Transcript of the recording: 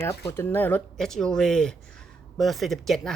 ครับ Fortuner รถ SUV เบอร์ 47 นะ